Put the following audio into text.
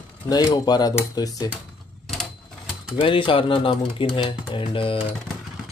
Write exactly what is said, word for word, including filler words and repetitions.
नहीं हो पा रहा दोस्तों, इससे वैनिश हारना नामुमकिन है। एंड।